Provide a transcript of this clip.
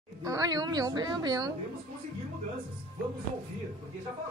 Olha o meu bebê. Podemos conseguir mudanças. Vamos ouvir, porque já falamos.